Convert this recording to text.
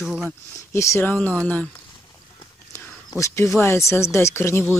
И все равно она успевает создать корневую.